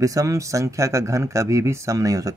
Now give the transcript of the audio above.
विषम संख्या का घन कभी भी सम नहीं हो सकता।